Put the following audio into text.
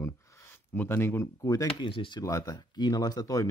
Mutta niin kuin kuitenkin siis sillä, että kiinalaista toimintaa.